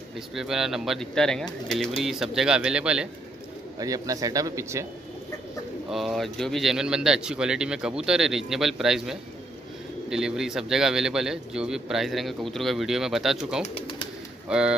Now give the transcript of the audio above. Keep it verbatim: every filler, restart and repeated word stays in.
Display पर number दिखता रहेगा। डिलीवरी सब जगह अवेलेबल है। और ये अपना सेटअप है पीछे। और जो भी जेन्युइन बंदा अच्छी क्वालिटी में कबूतर है रीजनेबल प्राइस में, डिलीवरी सब जगह अवेलेबल है। जो भी प्राइस रहेंगे कबूतरों का वीडियो में बता चुका हूँ। और।